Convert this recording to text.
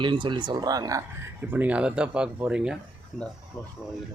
சொல்லி சொல்கிறாங்க. இப்போ நீங்கள் அதை தான் பார்க்க போகிறீங்க. இந்த க்ளோஸ்.